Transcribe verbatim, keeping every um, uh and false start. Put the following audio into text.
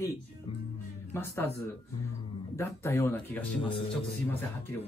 マスターズだったような気がします。ちょっとすいません、はっきり。